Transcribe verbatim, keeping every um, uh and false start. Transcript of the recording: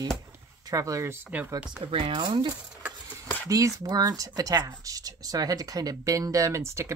Traveler's notebooks around. These weren't attached, so I had to kind of bend them and stick them.